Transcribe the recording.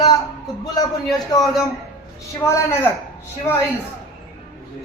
కుత్బుల్లాపూర్ నియోజకవర్గం, శివాలయ నగర్, శివ హిల్స్.